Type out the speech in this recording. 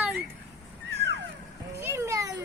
Şimdi.